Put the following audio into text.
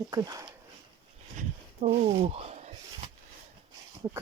Bakın. Oo. Bakın.